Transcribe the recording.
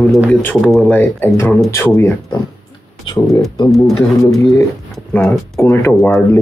হলো গিয়ে ছোটবেলায় এক ধরনের ছবি আঁকতাম। ছবি আঁকতাম বলতে হলো গিয়ে আপনার কোন একটা ওয়ার্ড।